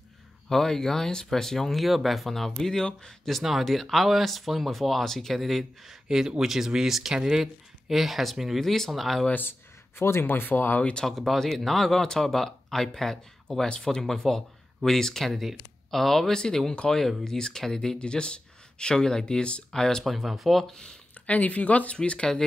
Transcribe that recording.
Alright guys, Press Yong here, back for another video. Just now I did iOS 14.4 RC candidate, which is release candidate. It has been released on the iOS 14.4. I already talked about it. Now I'm gonna talk about iPadOS 14.4 release candidate. Obviously they won't call it a release candidate, they just show you like this, iOS 14.4. And if you got this release candidate,